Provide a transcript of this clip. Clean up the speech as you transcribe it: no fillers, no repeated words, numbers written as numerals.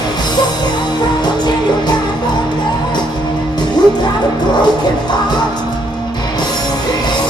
You got problems in your life, oh no. You got a broken heart.